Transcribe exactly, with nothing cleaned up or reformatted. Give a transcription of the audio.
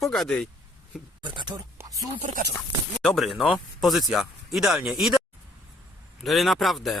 Pogadaj. Super kaczor, super kaczor. Dobry, no, pozycja. Idealnie, ide... Jerry, naprawdę.